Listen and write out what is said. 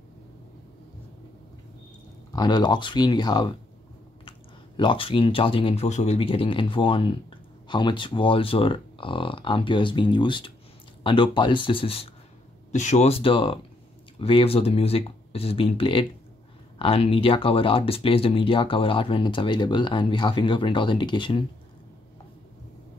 Under lock screen, we have lock screen charging info, so we'll be getting info on how much volts or ampere is being used. Under pulse, this shows the waves of the music which is being played. And media cover art displays the media cover art when it's available. And we have fingerprint authentication.